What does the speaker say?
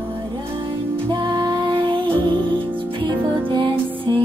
What a night, people dancing.